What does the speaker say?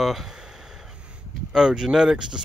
Oh, genetics.